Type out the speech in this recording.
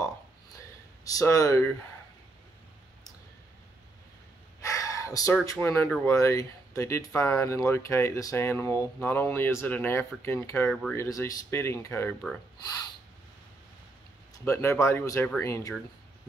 So a search went underway. They did find and locate this animal. Not only is it an African cobra, it is a spitting cobra. But nobody was ever injured.